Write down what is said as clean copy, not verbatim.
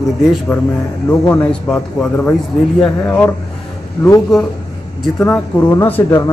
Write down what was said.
पूरे देश भर में लोगों ने इस बात को अदरवाइज ले लिया है और लोग जितना कोरोना से डरना।